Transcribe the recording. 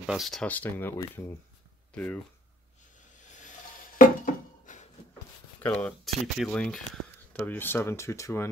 Best testing that we can do. Got a TP-Link W722N